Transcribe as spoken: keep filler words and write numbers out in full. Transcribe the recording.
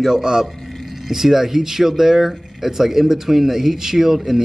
Go up. You see that heat shield there? It's like in between the heat shield and the